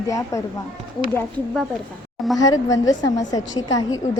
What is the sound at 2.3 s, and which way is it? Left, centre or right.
Speech, centre.